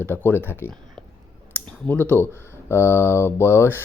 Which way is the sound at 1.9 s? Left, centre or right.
Left.